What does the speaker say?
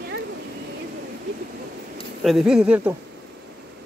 Es difícil, ¿cierto?